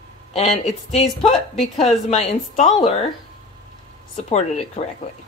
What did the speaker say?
And it stays put because my installer supported it correctly.